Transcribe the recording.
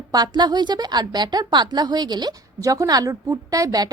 পাতলা হয়ে যাবে। আর ব্যাটার পাতলা হয়ে গেলে যখন আলুর পুরটায় ব্যাটার